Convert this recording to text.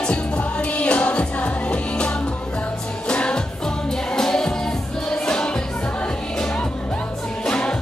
To party all the time. We got more bounce in California.